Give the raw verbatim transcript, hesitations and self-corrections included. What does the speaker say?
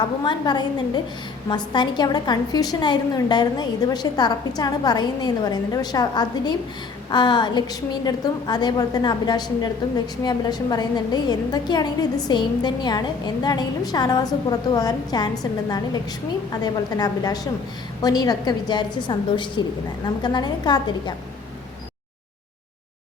ബാബുമാൻ പറയുന്നുണ്ട് മസ്താനിക്ക് അവിടെ കൺഫ്യൂഷൻ ആയിരുന്നു ഉണ്ടായിരുന്നത്, ഇത് പക്ഷേ തറപ്പിച്ചാണ് പറയുന്നതെന്ന് പറയുന്നുണ്ട്. പക്ഷെ അതിനെയും ലക്ഷ്മീന്റെ അടുത്തും അതേപോലെ തന്നെ അഭിലാഷിന്റെ അടുത്തും ലക്ഷ്മി അഭിലാഷും പറയുന്നുണ്ട് എന്തൊക്കെയാണെങ്കിലും ഇത് സെയിം തന്നെയാണ്, എന്താണെങ്കിലും ഷാനവാസ് പുറത്തു പോകാൻ ചാൻസ് ഉണ്ടെന്നാണ് ലക്ഷ്മിയും അതേപോലെ തന്നെ അഭിലാഷും ഒനിയിലൊക്കെ വിചാരിച്ച് സന്തോഷിച്ചിരിക്കുന്നത്. നമുക്കെന്നാണെങ്കിലും കാത്തിരിക്കാം.